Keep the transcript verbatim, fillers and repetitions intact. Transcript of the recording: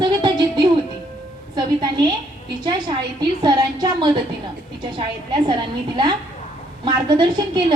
सविता जिद्दी होती. सविताने तिच्या शाळेतील सरांच्या मदतीनं, तिच्या शाळेतल्या सरांनी तिला मार्गदर्शन केलं.